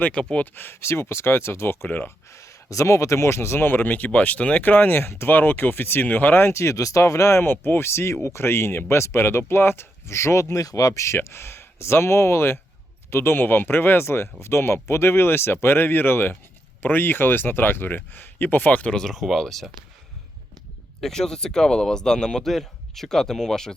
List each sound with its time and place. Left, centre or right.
0.1 s speech: centre
0.5 s speech: left
1.9 s speech: left
2.3 s speech: left
6.6 s speech: left
18.9 s speech: centre
21.0 s speech: centre